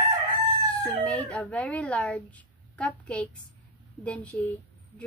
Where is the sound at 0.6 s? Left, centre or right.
Centre.